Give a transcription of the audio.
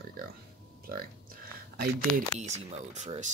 There we go. Sorry. I did easy mode for a